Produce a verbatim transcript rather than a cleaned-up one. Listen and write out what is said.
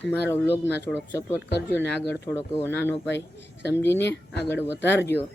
મારો વ્લોગમાં થોડોક સપોર્ટ કરજો ને આગળ થોડોક એવો નાનો ભાઈ સમજીને આગળ વધારજો.